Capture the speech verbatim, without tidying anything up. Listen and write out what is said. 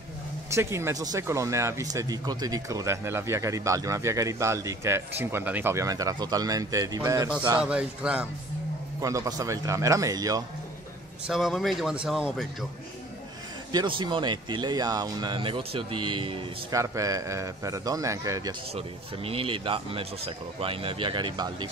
C'è chi in mezzo secolo ne ha viste di cotte e di crude nella via Garibaldi, una via Garibaldi che cinquanta anni fa ovviamente era totalmente diversa. Quando passava il tram. Quando passava il tram, era meglio? Stavamo meglio quando stavamo peggio. Piero Simonetti, lei ha un negozio di scarpe eh, per donne e anche di accessori femminili da mezzo secolo qua in via Garibaldi.